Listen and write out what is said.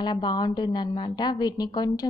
బాగుంటుందన్నమాట. వీటిని కొంచెం